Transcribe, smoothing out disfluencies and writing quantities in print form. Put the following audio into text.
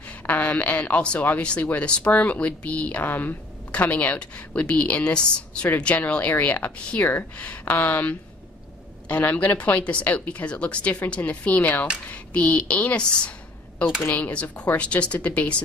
And also obviously where the sperm would be coming out would be in this sort of general area up here. And I'm going to point this out because it looks different in the female. The anus opening is of course just at the base of